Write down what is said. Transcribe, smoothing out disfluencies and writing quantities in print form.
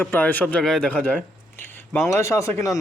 প্রায় সব জায়গায় দেখা যায়। বাংলাদেশে আছে কিনা।